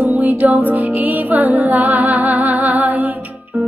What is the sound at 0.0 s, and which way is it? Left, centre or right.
Music, right.